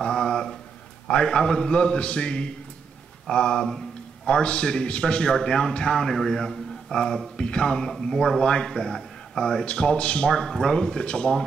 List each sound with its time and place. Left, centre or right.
0.0 s a sound: centre
1.0 s a man's voice: left
6.0 s a man's voice: centre
9.7 s a man's voice: left